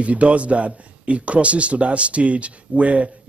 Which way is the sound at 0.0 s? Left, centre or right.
Right.